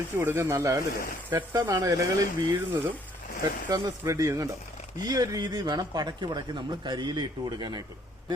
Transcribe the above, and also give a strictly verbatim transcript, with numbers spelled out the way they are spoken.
ഒഴിച്ചു കൊടുക്കാൻ നല്ല, കണ്ടില്ലേ, പെട്ടെന്നാണ് ഇലകളിൽ വീഴുന്നതും പെട്ടെന്ന് സ്പ്രെഡ് ചെയ്യും, കണ്ടോ. ഈ ഒരു രീതി വേണം പടയ്ക്ക് പടയ്ക്ക് നമ്മൾ കരിയില ഇട്ട് കൊടുക്കാനായിട്ട്.